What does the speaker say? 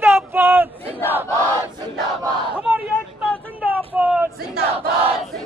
जिंदाबाद जिंदाबाद जिंदाबाद, हमारी एकता जिंदाबाद जिंदाबाद।